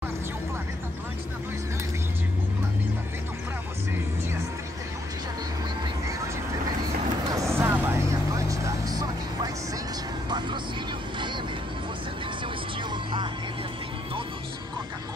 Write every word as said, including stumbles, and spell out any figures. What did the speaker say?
Partiu Planeta Atlântida dois mil e vinte, o planeta feito pra você. Dias trinta e um de janeiro e primeiro de fevereiro, na Saba, em Atlântida. Só quem vai sente. Patrocínio Renner. Você tem seu estilo, a Renner tem todos. Coca-Cola.